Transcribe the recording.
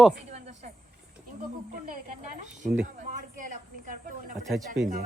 ఇంకో కుక్క ఉండేది కన్నా. ఉంది, అది చచ్చిపోయింది.